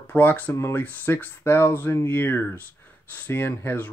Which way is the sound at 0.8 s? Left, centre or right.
Left.